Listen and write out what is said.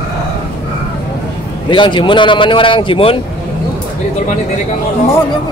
Ini Kang Jimun ana maning ora Kang Jimun?